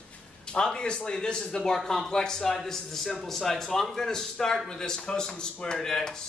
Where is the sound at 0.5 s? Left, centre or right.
Centre.